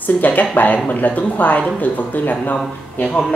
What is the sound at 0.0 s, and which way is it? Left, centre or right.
Speech, left.